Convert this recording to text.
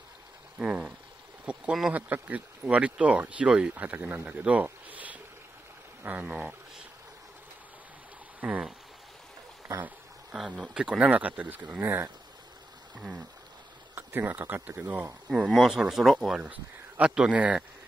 うん。ここの畑、割と広い畑なんだけど、うん。結構長かったですけどね。うん。手がかかったけど、うん、もうそろそろ終わります。あとね、